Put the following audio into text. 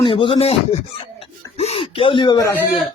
বুঝো নে, কেউ লিবে আসবে।